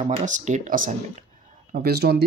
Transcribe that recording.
हमारा state assignment. Based on.